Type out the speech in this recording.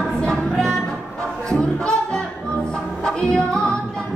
Sembrar surcos de arroz y yo.